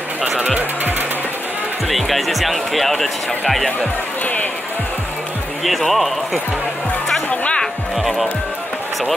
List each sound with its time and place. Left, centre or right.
1.9 s speech: centre
5.6 s speech: centre
7.2 s music: left